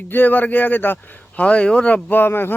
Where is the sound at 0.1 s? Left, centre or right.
Left.